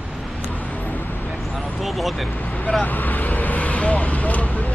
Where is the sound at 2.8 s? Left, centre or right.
Left.